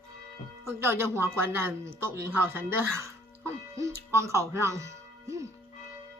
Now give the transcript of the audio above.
พวกเจ้าจะหัวควันนั่นโต๊ะกินข้าวฉันเด้อ กองเขาพี่น้อง